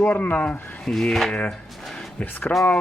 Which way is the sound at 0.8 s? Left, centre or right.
Centre.